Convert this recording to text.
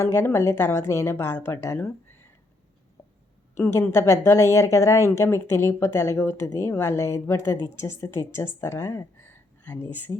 కానీ మళ్ళీ తర్వాత నేనే బాధపడ్డాను. ఇంకింత పెద్దోళ్ళు అయ్యారు కదరా, ఇంకా మీకు తెలియకపోతే ఎలాగవుతుంది, వాళ్ళు ఏది పడితే అది ఇచ్చేస్తే తెచ్చేస్తారా అనేసి.